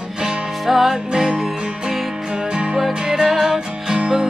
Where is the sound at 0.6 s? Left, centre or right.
Centre.